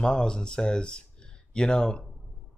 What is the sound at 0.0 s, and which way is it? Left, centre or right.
A man's voice, centre.